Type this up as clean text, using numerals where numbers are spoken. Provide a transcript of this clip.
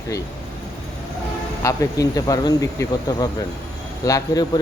Free. আপনি কিনতে পারবেন, বিক্রি করতে পারবেন। লাখের উপরে।